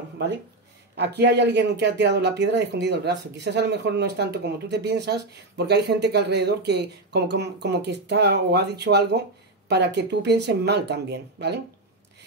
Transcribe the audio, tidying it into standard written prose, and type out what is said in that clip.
¿Vale? Aquí hay alguien que ha tirado la piedra y escondido el brazo. Quizás a lo mejor no es tanto como tú te piensas, porque hay gente que alrededor que como que está o ha dicho algo para que tú pienses mal también, ¿vale?